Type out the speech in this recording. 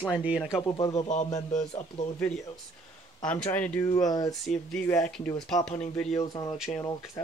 Slendy and a couple of other of our members upload videos. I'm trying to do see if VRAC can do his pop hunting videos on our channel, because that